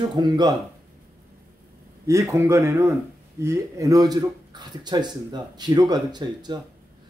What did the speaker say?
공간, 이 공간에는 이 에너지로 가득 차 있습니다. 기로 가득 차 있죠.